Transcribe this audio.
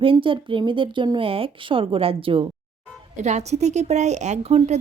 Adventure প্রেমীদের জন্য এক স্বর্গরাজ্য। রাঁচি থেকে প্রায় 1 ঘন্টা।